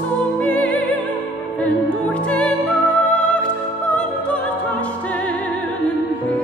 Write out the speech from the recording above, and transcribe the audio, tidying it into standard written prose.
Zu mir, wenn durch die Nacht und unter Sternen.